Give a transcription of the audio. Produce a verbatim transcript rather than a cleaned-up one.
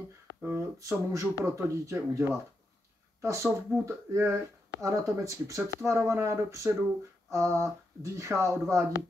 co můžu pro to dítě udělat. Ta softboot je anatomicky předtvarovaná dopředu a dýchá, odvádí.